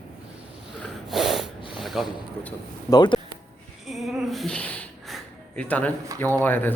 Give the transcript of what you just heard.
아, 까비 놓쳤. 나올 때. 일단은 영화 봐야 돼서.